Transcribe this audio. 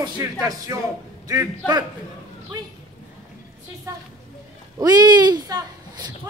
Consultation du peuple. Oui, c'est ça. Oui. Ça.